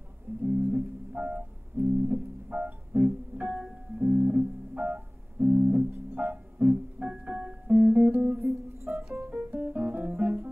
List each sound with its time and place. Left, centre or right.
0.3 s music: right
8.8 s music: right
9.2 s music: right